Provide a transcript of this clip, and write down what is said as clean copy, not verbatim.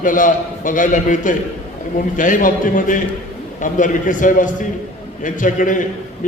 आपल्याला बघायला मिळतंय. आणि म्हणून त्याही बाबतीमध्ये आमदार विखे साहेब असतील यांच्याकडे मी.